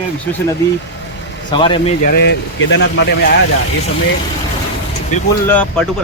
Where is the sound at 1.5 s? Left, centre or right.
Centre.